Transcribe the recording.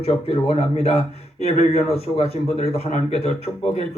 주옵기를 원합니다. 예배위원으로 수고하신 분들에게도 하나님께서 축복해.